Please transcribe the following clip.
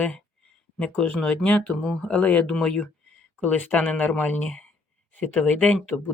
Не кожного дня, тому, але я думаю, коли стане нормальний світовий день, то буде.